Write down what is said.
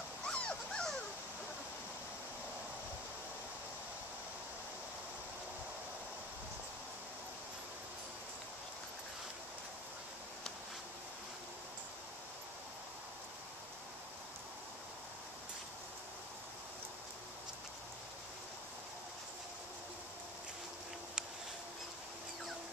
(no speech)